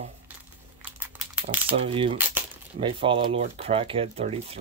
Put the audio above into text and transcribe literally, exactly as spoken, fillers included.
Uh, some of you may follow Lord Crackhead thirty-three.